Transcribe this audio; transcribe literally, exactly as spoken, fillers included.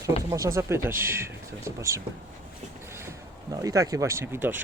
To, to można zapytać, to zobaczymy. No i takie właśnie widoczki.